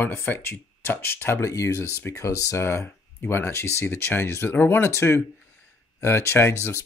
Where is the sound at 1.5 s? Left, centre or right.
Left.